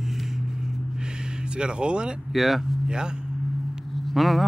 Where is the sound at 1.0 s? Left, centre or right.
Right.